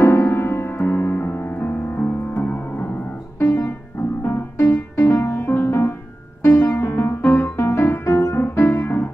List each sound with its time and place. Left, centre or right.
0.0 s music: left
8.4 s music: left